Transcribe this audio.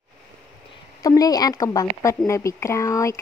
ទម្លាយអាថ៌កំបាំងពិតនៅពីក្រោយ។